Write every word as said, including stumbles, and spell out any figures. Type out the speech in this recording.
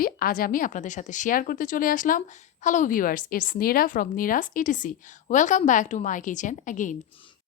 আজ আমি আপনাদের সাথে শেয়ার করতে চলে আসলাম। Hello viewers, it's Nira from Nira's E T C. Welcome back to my kitchen again.